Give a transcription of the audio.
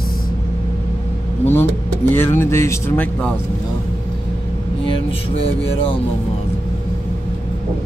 Bunun yerini değiştirmek lazım ya. Bunun yerini şuraya bir yere almam lazım.